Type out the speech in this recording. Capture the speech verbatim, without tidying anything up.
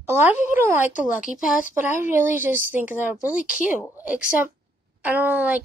A lot of people don't like the Lucky Pets, but I really just think they're really cute. Except I don't really like